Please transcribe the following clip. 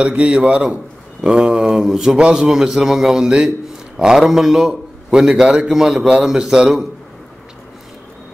వారికి ఈ వారం శుభాశుభ మిశ్రమంగా ఉంది. ఆరంభంలో కొన్ని కార్యక్రమాలు ప్రారంభిస్తారు.